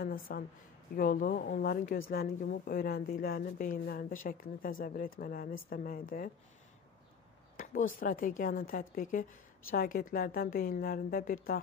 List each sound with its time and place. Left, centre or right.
0.0 s a woman's voice: left
7.5 s a sound: left
8.0 s a woman's voice: left